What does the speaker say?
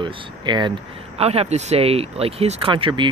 And I would have to say, like, his contribution.